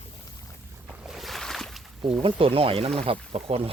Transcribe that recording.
ปูมันตัวหน่อยน้ำนะครับปลาคอน